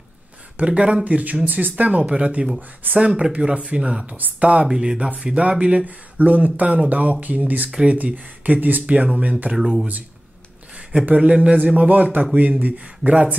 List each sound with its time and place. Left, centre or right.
0.6 s speech: right
4.6 s speech: centre
5.2 s speech: right
5.9 s speech: right
8.5 s speech: right
8.8 s speech: right
9.6 s speech: centre
11.1 s speech: right
11.6 s speech: right